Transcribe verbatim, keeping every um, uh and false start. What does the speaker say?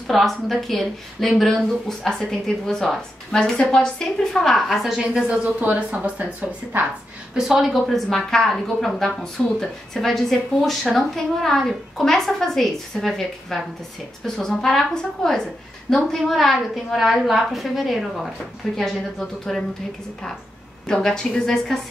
Próximo daquele, lembrando os, as setenta e duas horas. Mas você pode sempre falar, as agendas das doutoras são bastante solicitadas. O pessoal ligou para desmarcar, ligou para mudar a consulta, você vai dizer, puxa, não tem horário. Começa a fazer isso, você vai ver o que vai acontecer. As pessoas vão parar com essa coisa. Não tem horário, tem horário lá para fevereiro agora, porque a agenda da doutora é muito requisitada. Então, gatilhos da escassez.